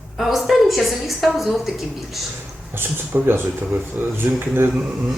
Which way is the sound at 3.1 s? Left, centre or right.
Right.